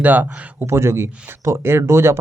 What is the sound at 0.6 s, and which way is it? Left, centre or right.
Speech, right.